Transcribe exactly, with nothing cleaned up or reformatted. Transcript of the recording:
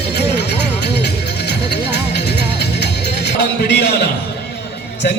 പിടിയാന.